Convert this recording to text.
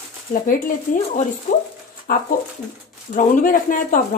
लपेट लेते हैं और इसको आपको राउंड में रखना है तो आप